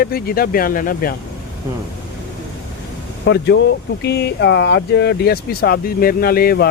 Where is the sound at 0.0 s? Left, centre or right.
Left.